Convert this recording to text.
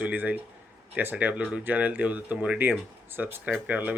जाईल. त्यासाठी आपलं YouTube channel Devdatt More DM subscribe करायला.